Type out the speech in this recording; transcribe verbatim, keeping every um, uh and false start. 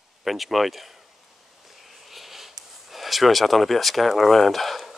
Bench made. To be honest, I've done a bit of scouting around.